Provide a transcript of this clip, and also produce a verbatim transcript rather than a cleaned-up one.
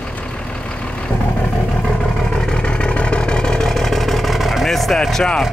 I missed that chop.